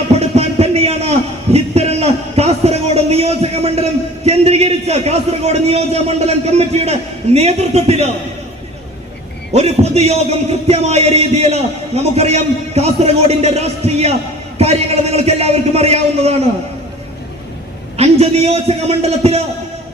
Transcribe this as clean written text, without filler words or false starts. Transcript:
പ്പെടുത്താൻ തന്നെയാണ് ഇത്തരമുള്ള കാസർഗോഡ് നിയോജക മണ്ഡലം കേന്ദ്രീകരിച്ച് കാസർഗോഡ് നിയോജക മണ്ഡലം കമ്മിറ്റിയുടെ നേതൃത്വത്തില് ഒരു പൊതുയോഗം കൃത്യമായ രീതിയിൽ, നമുക്കറിയാം, കാസർഗോഡിന്റെ രാഷ്ട്രീയ കാര്യങ്ങൾ നിങ്ങൾക്ക് എല്ലാവർക്കും അറിയാവുന്നതാണ്. 5 നിയോജക മണ്ഡലത്തില്.